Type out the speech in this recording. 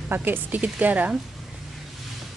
Pakai sedikit garam.